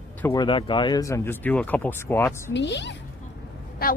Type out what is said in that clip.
To where that guy is and just do a couple squats. Me? That